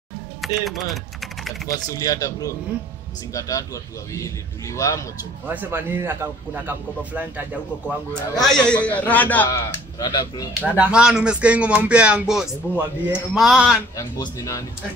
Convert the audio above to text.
Eh man, natupasulia hata bro. Mzinga tatu watu wawili tuliwamo cho. Wanasema nini? Kuna kamkoba fulani taja huko kwangu wewe. Ay, ay, ay, rada. Rada bro. Rada. Man, umesikia hii ngoma mpya ya Young Boss? Hebu mwambie. Man. Young Boss ni nani?